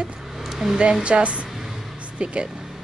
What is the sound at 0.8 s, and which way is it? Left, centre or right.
Speech, right.